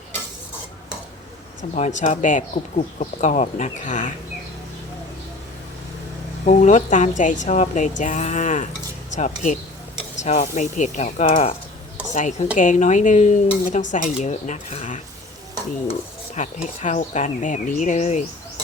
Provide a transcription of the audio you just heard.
สมพรชอบแบบกรุบๆกรอบๆนะคะ ปรุงรสตามใจชอบเลยจ้า ชอบเผ็ด ชอบไม่เผ็ดเราก็ใส่เครื่องแกงน้อยนึง ไม่ต้องใส่เยอะนะคะ นี่ผัดให้เข้ากันแบบนี้เลย